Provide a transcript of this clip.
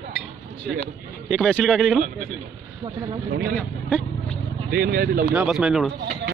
एक वैसी लगा के देख लो। ना बस मैं लाना।